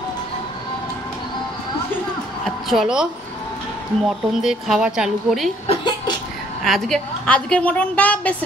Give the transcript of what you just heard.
আর চলো মটন দিয়ে খাওয়া চালু করি। আজকের মটনটা বেশ।